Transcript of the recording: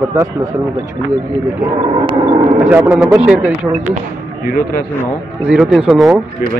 ज़बरदस्त नस्ल में बछड़ी है जी, ये देखें। अच्छा, अपना नंबर शेयर करी छोड़ो जी। 0309 0309।